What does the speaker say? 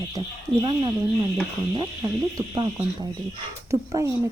ಇವಾಗ ನಾವೇನು ಮಾಡಬೇಕು ಅಂದರೆ, ನಾವಿಲ್ಲಿ ತುಪ್ಪ ಹಾಕ್ಕೊತಾ ಇದ್ದೀವಿ. ತುಪ್ಪ ಏನಕ್ಕೆ?